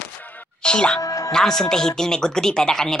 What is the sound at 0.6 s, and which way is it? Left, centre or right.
Speech, centre.